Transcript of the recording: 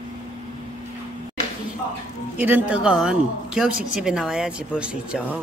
이런 떡은 겨울식 집에 나와야지 볼 수 있죠.